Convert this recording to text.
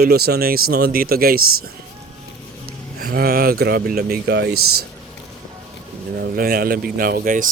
Lulusong na yung snow dito, guys. Ah, grabe lamig, guys. Lamig na ako, guys.